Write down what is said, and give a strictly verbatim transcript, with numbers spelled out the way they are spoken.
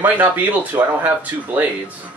Might not be able to. I don't have two blades.